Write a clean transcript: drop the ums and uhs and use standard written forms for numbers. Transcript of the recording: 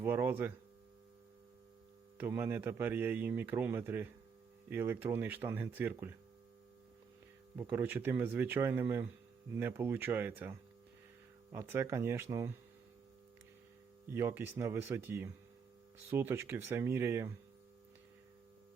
Два рази, то в мене тепер є і мікрометри, і електронний штангенциркуль. Бо, коротше, тими звичайними не виходить. А це, звісно, якість на висоті. Соточки все міряє.